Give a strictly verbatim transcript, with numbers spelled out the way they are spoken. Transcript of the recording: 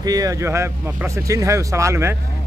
जो है प्रश्न चिन्ह है उस सवाल में।